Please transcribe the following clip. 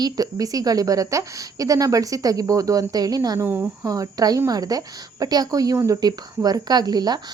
ಬಿಸಿ ಗಾಳಿ ಬರುತ್ತೆ, ಇದನ್ನು ಬಳಸಿ ತೆಗಿಬೋದು ಅಂತ ಹೇಳಿ ನಾನು ಟ್ರೈ ಮಾಡಿದೆ. ಬಟ್ ಯಾಕೋ ಈ ಒಂದು ಟಿಪ್ ವರ್ಕ್ ಆಗಲಿಲ್ಲ.